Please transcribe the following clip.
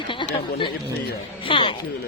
แก้บนให้ FC เหรอ ค่ะ บอกชื่อเลย